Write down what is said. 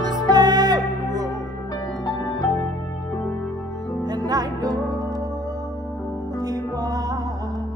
The sparrow, and I know he was.